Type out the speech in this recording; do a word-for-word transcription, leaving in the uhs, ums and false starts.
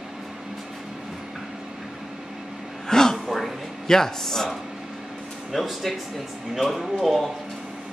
Are you recording me? Yes. Oh. No sticks in, you know the rule.